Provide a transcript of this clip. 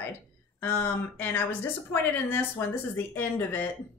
And I was disappointed in this one. This is the end of it.